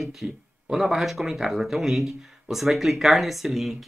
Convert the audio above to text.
Ou na barra de comentários vai ter um link. Você vai clicar nesse link.